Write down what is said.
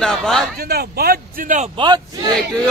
జిందాబాద్ జిందాబాద్.